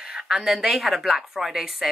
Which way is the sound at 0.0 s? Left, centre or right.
Centre.